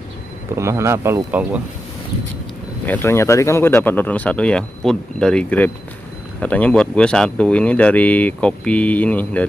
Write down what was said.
Perumahan apa lupa gua. Ya ternyata tadi kan gue dapat order satu ya, food dari Grab. Katanya buat gue satu ini dari kopi ini, dari.